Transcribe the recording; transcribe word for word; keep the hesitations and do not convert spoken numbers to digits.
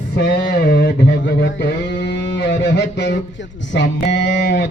भगवतो अरहतो सम्मा.